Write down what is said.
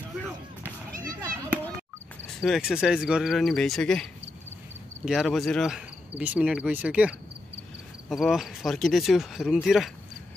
सो exercise गरेर नि भइसक्यो, 11 बजेर 20 मिनट गइसक्यो। अब फर्किँदैछु रुमतिर।